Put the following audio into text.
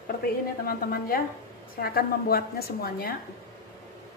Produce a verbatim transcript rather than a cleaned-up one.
Seperti ini teman-teman ya. Saya akan membuatnya semuanya.